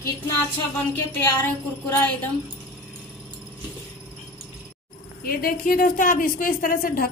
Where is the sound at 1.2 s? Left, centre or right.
Centre.